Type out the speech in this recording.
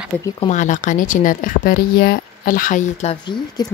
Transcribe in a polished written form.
مرحبا بكم على قناتنا الإخبارية الحياة la vie. كيف.